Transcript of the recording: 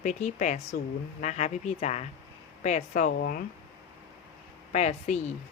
ไปที่ 80 นะคะ พี่ๆจ๋า82 84